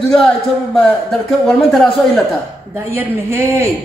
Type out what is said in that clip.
Dudaha Itoobiya dalka walmantaraaso ilata. Da'yar mahey.